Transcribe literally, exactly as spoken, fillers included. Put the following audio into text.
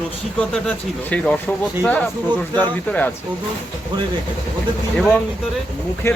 রসিকতাটা ছিল, সেই রসবোধটা প্রদোষদার ভিতরে আছে, প্রদোষ ধরে রেখেছে ওদের তিন এবং ভিতরে। মুখের।